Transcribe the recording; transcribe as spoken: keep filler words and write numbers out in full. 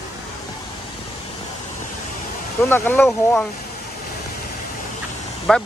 Tunah kan lo haw ang. Bye.